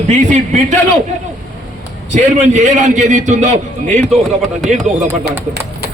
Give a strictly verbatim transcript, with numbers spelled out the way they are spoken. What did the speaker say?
BC బిడ్డను chairman చేయడానికి ఏదైతుందో నేను దోహదపడ్డా, నేను దోహదపడ్డా అంటున్నా.